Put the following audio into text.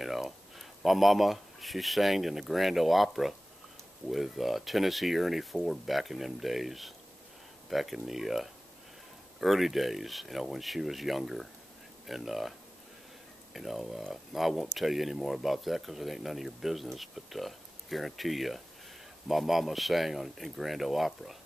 You know, my mama, she sang in the Grand Ole Opry with Tennessee Ernie Ford back in them days, back in the early days, you know, when she was younger. And, you know, I won't tell you any more about that because it ain't none of your business, but guarantee you, my mama sang in Grand Ole Opry.